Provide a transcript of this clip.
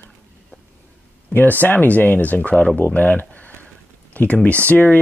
You know, Sami Zayn is incredible, man. He can be serious.